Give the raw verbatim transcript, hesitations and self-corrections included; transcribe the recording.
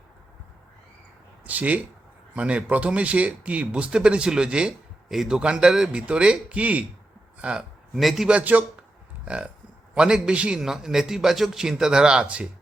সে মানে প্রথমে সে কি বুঝতে পেরেছিল যে এই দোকানদারের ভিতরে কি নেতিবাচক, অনেক বেশি নেতিবাচক চিন্তাধারা আছে।